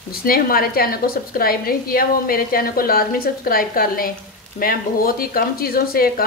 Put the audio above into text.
जिसने हमारे चैनल को सब्सक्राइब नहीं किया वो मेरे चैनल को लाजमी सब्सक्राइब कर लें। मैं बहुत ही कम चीज़ों से, कम।